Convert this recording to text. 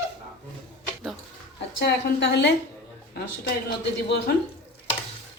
দাও। আচ্ছা, এখন তাহলে মাংসটা এর মধ্যে দিব এখন।